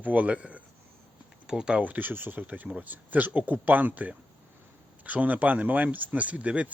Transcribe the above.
Окупували Полтаву в 1943 році. Це ж окупанти. Шановне пане, ми маємо на світ дивитися.